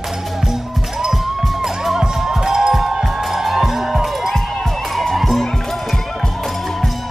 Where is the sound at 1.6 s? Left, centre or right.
Centre.